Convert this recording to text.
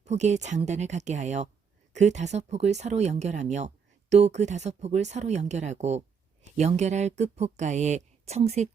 폭의 장단을 갖게 하여 그 5폭을 서로 연결하며 또 그 5폭을 서로 연결하고 연결할 끝폭가에 청색